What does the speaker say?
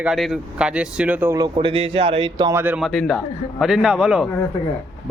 গাড়ির কাজ এসেছিলো, তো ওগুলো করে দিয়েছে। আর এই তো আমাদের মতিনদা। মতিনদা বলো।